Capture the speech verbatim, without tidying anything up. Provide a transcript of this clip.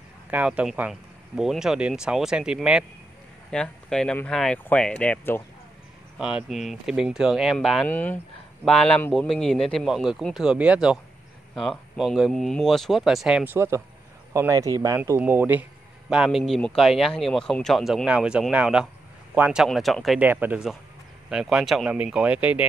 Cao tầm khoảng bốn cho đến sáu xăng ti mét nhá. Cây năm hai khỏe đẹp rồi. À, thì bình thường em bán ba mươi lăm bốn mươi nghìn đấy thì mọi người cũng thừa biết rồi. Đó, mọi người mua suốt và xem suốt rồi. Hôm nay thì bán tù mù đi, ba mươi nghìn một cây nhá, nhưng mà không chọn giống nào với giống nào đâu. Quan trọng là chọn cây đẹp là được rồi. Đấy, quan trọng là mình có cái cây đẹp.